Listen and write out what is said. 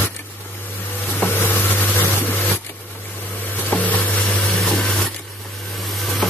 (no speech)